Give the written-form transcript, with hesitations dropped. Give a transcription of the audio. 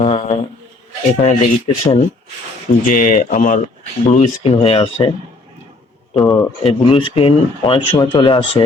এখানে দেখতেছেন যে আমার ব্লু স্ক্রিন হয়ে আছে। তো এই ব্লু স্ক্রিন অনেক সময় চলে আসে।